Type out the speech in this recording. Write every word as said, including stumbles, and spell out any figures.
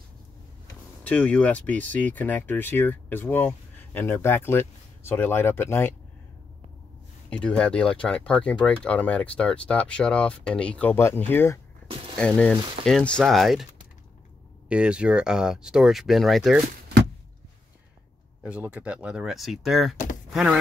Two U S B C connectors here as well, and they're backlit, so they light up at night. You do have the electronic parking brake, automatic start, stop, shut off, and the eco button here. And then inside is your, uh, storage bin right there. There's a look at that leatherette seat there. Panoramic.